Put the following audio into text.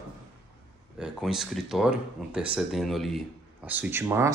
Com escritório, antecedendo ali a suíte master.